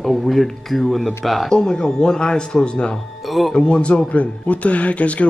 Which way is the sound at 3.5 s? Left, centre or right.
Left.